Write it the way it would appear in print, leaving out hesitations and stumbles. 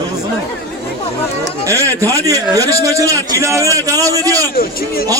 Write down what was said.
Evet, hadi yarışmacılar, ilaveler devam ediyor.